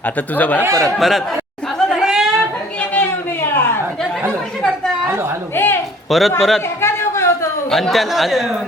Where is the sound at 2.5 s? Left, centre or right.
Left.